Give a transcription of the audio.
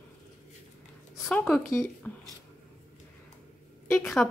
Sans coquille. Et